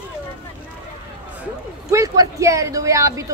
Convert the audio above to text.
Quel quartiere dove abito.